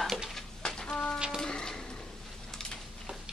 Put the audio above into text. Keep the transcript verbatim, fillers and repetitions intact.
Um.